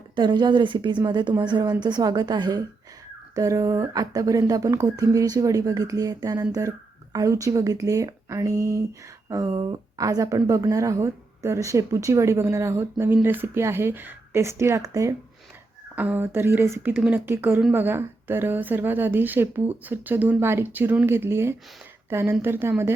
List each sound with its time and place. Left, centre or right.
0.2 s a woman's voice: right
3.3 s a woman's voice: right
16.0 s a woman's voice: right